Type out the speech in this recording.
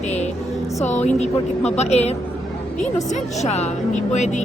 So, hindi porket mabait, innocent siya. Hindi pwede.